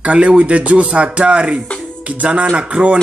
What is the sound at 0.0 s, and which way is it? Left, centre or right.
Speech, right.